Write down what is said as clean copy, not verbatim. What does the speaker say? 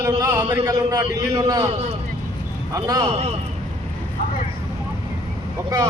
ఉన్నా, అమెరికాలో ఉన్నా, ఢిల్లీలో ఉన్నా అన్న ఒక.